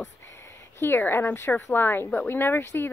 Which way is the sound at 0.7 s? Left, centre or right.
Left.